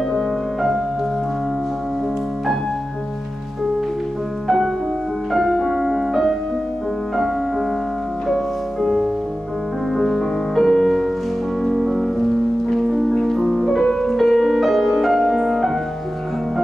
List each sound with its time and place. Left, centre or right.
5.3 s music: centre
8.8 s music: centre